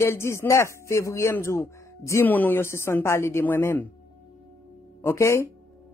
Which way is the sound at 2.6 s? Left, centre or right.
Left.